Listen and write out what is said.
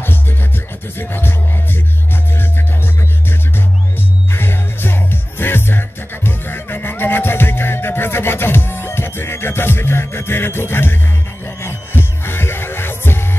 Tikati atizivakawati atitikaona tichika. This time takabuka ende mangoma tabika ende pese pato patinenge tasvika ende tiri kukatika mangoma. Ayo.